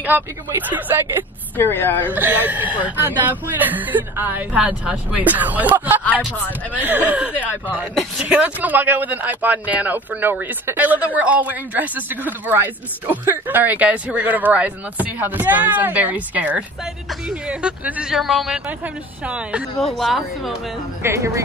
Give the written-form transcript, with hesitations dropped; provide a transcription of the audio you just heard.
Up, you can wait 2 seconds. Here we are, VIP parking. At that point, I'm getting iPad touch. Wait, no, what's the iPod? I might have to say iPod. Taylor's gonna walk out with an iPod Nano for no reason. I love that we're all wearing dresses to go to the Verizon store. All right, guys, here we go to Verizon. Let's see how this goes. I'm very scared. Excited to be here. This is your moment. My time to shine. The last moment. Okay, here we